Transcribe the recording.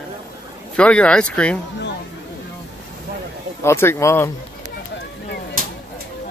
If you want to get ice cream, No. I'll take mom. No.